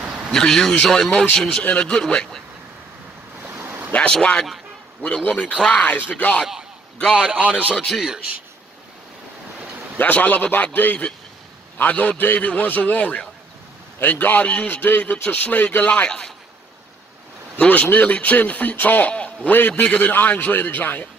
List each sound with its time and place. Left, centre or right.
0.3 s speech: centre
3.6 s a sound: right
4.1 s a man's voice: centre
7.2 s speech: right
7.9 s speech: centre
9.9 s a man's voice: left
17.6 s a man's voice: centre